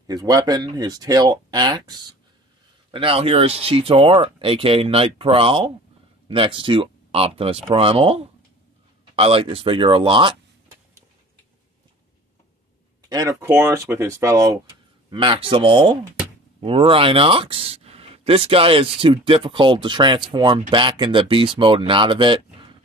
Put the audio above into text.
His weapon, his tail axe. And now here is Cheetor, aka Night Prowl, next to Optimus Primal. I like this figure a lot. And of course, with his fellow Maximal, Rhinox. This guy is too difficult to transform back into beast mode and out of it.